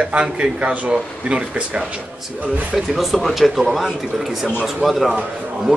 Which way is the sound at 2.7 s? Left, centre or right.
Centre.